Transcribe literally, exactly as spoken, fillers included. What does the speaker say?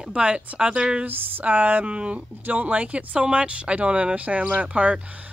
But others um, don't like it so much. I don't understand that part.